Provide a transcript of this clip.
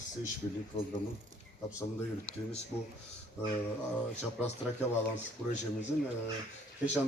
İşbirliği Programı kapsamında yürüttüğümüz bu Çapraz Trakya Bağlantısı projemizin Keşan.